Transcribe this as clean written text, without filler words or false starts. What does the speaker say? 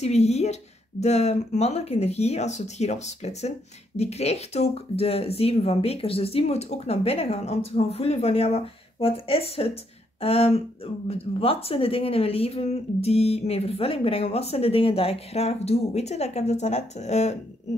Zien we hier de mannelijke energie, als we het hier opsplitsen, die krijgt ook de zeven van bekers. Dus die moet ook naar binnen gaan om te gaan voelen van, ja, wat is het? Wat zijn de dingen in mijn leven die mij vervulling brengen? Wat zijn de dingen die ik graag doe? Weet je, dat ik heb dat daarnet.